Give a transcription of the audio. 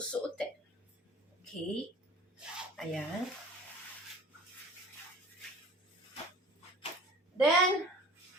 Susuotin. Okay. Ayan. Then,